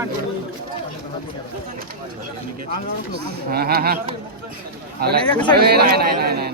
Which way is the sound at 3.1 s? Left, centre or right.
Right.